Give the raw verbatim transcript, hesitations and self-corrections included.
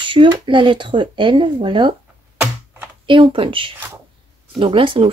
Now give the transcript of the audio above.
Sur la lettre L, voilà. Et on punch. Donc là, ça nous